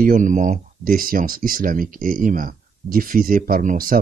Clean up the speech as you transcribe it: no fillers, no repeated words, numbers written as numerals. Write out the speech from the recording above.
Rayonnement des sciences islamiques et humaines, diffusé par nos savants.